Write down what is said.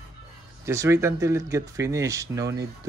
Just wait until it get finished. No need to